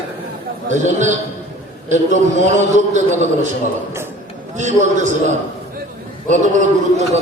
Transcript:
এই জন্য একটু মনোযোগ দিয়ে কথাগুলো শোনা লাগবে। কি বলতেছিলাম, কত বড় গুরুত্ব।